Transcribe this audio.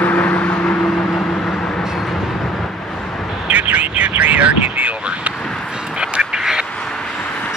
2323 RTC over.